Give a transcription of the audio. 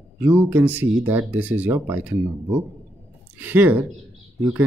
You can see that this is your Python notebook. Here you can